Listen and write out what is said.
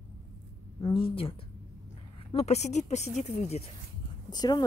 Не идет. Ну, посидит, посидит, выйдет. Все равно.